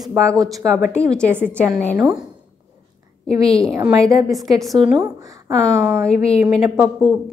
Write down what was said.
బాగా వచ్చు కాబట్టి ఇవి చేసి ఇచ్చాను నేను. ఇవి మైదా బిస్కెట్సును, ఇవి మినపప్పు.